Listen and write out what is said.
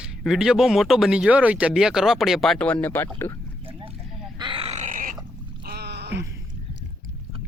Video બહુ મોટો બની ગયો રોહિત, બે કરવા પડે, પાર્ટ 1 ને પાર્ટ 2.